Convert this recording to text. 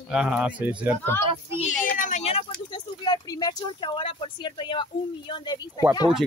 Ajá, sí, cierto. Y en la mañana cuando usted subió el primer short, que ahora, por cierto, lleva 1 millón de vistas. Juapuchi.